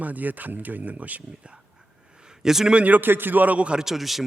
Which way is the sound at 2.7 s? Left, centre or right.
Right.